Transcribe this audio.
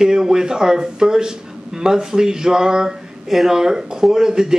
Here with our first monthly draw and our quote of the day.